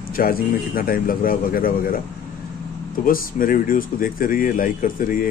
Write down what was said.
Charging में कितना time लग रहा है वगैरह वगैरह। तो बस मेरे वीडियोस को देखते रहिए, लाइक करते रहिए।